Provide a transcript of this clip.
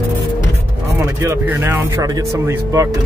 I'm gonna get up here now and try to get some of these bucked and